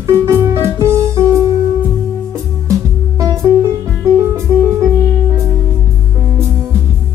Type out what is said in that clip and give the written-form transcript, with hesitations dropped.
(no speech)